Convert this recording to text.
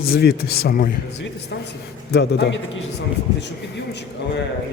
Звідти самої. Звідти станції? Да. Там є такий же самий фактично підйомчик, але.